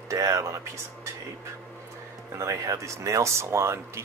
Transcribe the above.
Dab on a piece of tape. And then I have these Nail Salon.